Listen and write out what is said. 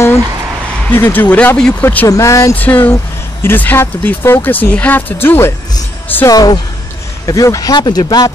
You can do whatever you put your mind to. You just have to be focused and you have to do it. So if you happen to buy